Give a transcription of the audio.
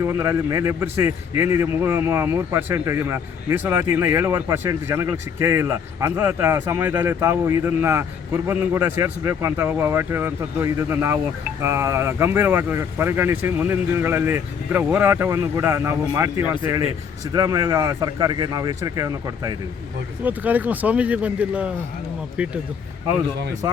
ಒಂದರಲ್ಲಿ ಮೇಲೆಬ್ಬರಿಸಿ ಏನಿದೆ 3% ಮೀಸಲಾತಿ, ಇನ್ನು 7.5% ಜನಗಳಿಗೆ ಸಿಕ್ಕೇ ಇಲ್ಲ. ಅಂಥ ಸಮಯದಲ್ಲಿ ತಾವು ಇದನ್ನು ಕುರುಬನ್ನು ಕೂಡ ಸೇರಿಸಬೇಕು ಅಂತ ಹೊರಟಿರುವಂಥದ್ದು, ಇದನ್ನು ನಾವು ಗಂಭೀರವಾಗಿ ಪರಿಗಣಿಸಿ ಮುಂದಿನ ದಿನಗಳಲ್ಲಿ ಉಗ್ರ ಹೋರಾಟವನ್ನು ಕೂಡ ನಾವು ಮಾಡ್ತೀವಿ ಅಂತ ಹೇಳಿ ಸಿದ್ದರಾಮಯ್ಯ ಸರ್ಕಾರಕ್ಕೆ ನಾವು ಎಚ್ಚರಿಕೆಯನ್ನು ಕೊಡ್ತಾ ಇದ್ದೀವಿ. ಇವತ್ತು ಕಾರ್ಯಕ್ರಮ ಸ್ವಾಮೀಜಿ ಬಂದಿಲ್ಲ ನಿಮ್ಮ ಪೀಠದ್ದು. ಹೌದು.